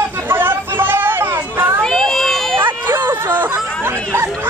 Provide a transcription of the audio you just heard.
Ha chiuso!